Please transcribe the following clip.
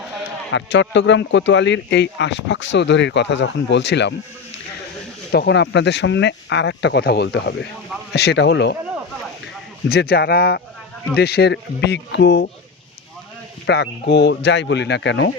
আর চট্টগ্রাম কোতোয়ালির এই আশফাক চৌধুরীর কথা যখন বলছিলাম, তখন আপনাদের সামনে আর একটা কথা বলতে হবে। সেটা হলো যে যারা দেশের বিজ্ঞ প্রাজ্ঞ যাই বলি না কেন,